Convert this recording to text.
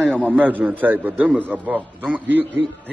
Ain't got my measuring tape, but them is above. Them, he.